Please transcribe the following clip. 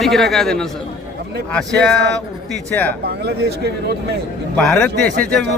प्रतिक्रिया काय देणार सर? अशा वृत्तीच्या बांग्लादेश के विरोध में भारत देशाच्या.